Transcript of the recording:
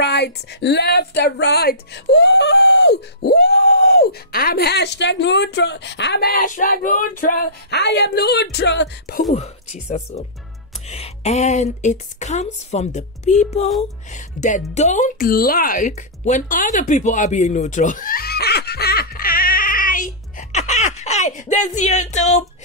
Right, left and right. Woo! Woo! I'm hashtag neutral. I'm hashtag neutral. I am neutral. Oh, Jesus. And it comes from the people that don't like when other people are being neutral. That's YouTube.